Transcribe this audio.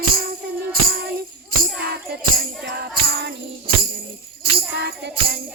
निघाली, बुटात त्यांच्या पाणी शिरले, बुटात त्यांच्या.